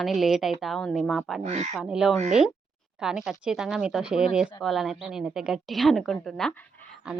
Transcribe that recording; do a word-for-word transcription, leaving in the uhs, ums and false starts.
Late అవుతూ ఉంది మా పని పనిలో ఉండి. కానీ ఖచ్చితంగా మీతో షేర్ చేసుకోవాలని అయితే నేనైతే గట్టిగా అనుకుంటున్నా.